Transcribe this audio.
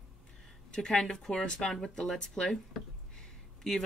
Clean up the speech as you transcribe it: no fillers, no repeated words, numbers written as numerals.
To kind of correspond with the Let's Play. Even